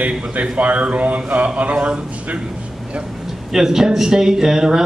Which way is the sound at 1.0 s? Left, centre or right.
Right.